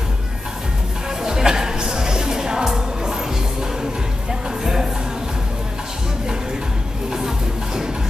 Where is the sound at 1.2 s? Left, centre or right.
Centre.